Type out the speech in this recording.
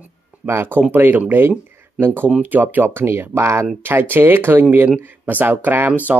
បាទឃុំព្រៃរំដេង និងឃុំជាប់គ្នា បានឆែកឆេរឃើញមានម្សៅក្រាមស។